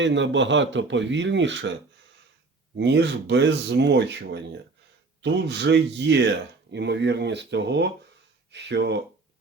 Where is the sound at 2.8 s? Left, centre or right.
Right.